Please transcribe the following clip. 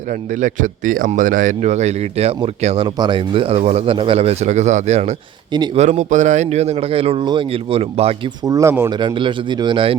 2,50,000 രൂപ കയ്യിൽ കിട്ടിയാൽ മുറിക്കാന്നാണ് പറയുന്നത്. അതുപോലെ തന്നെ വിലപേശലൊക്കെ സാധ്യമാണ്. ഇനി വെറും 30,000 രൂപ നിങ്ങളുടെ കയ്യിലുള്ളൂ എങ്കിൽ പോലും ബാക്കി ഫുൾ എമൗണ്ട് 2,20,000.